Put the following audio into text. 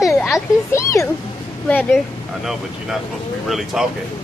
I can see you better. I know, but you're not supposed to be really talking.